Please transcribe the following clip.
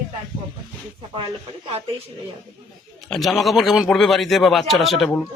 তার প্রপার চিকিৎসা করালে পরে তাড়াতাড়ি সেরে যাবে। আর জামা কাপড় কেমন পরবে বাড়িতে বা বাচ্চারা, সেটা বলুন।